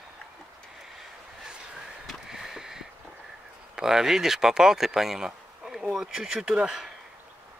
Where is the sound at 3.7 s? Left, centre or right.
Centre.